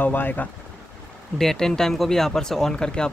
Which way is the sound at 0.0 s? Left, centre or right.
Left.